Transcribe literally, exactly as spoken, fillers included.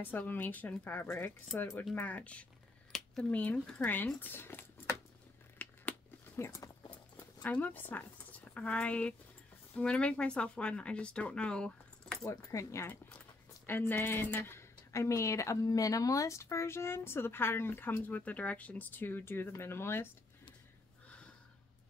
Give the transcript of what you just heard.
Sublimation fabric so that it would match the main print. Yeah, I'm obsessed. I, I'm gonna make myself one. I just don't know what print yet. And then I made a minimalist version. So the pattern comes with the directions to do the minimalist.